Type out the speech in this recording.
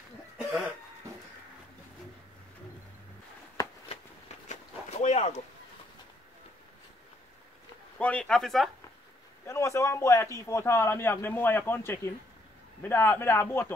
Where yuh a go? Police officer, yuh know seh one bwoy a thief out all a mi hog dem, mi waan yuh come check him. Mi deh a boat.